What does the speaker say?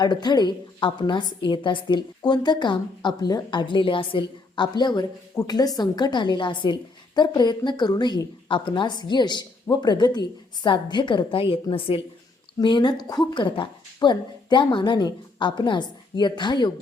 अडथळे आपणास येत असतील, कोणतं काम आपलं अडलेलं असेल, आपल्यावर कुठलं संकट आलेलं असेल, तर प्रयत्न करूनही आपणास यश व प्रगती साध्य करता येत नसेल. मेहनत खूप करता, पण त्या मानाने आपणास यथायोग्य.